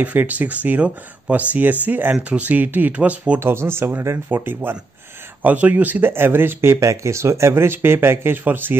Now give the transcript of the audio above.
5860 for CSC, and through CET it was 4,741. Also you see the average pay package. So average pay package for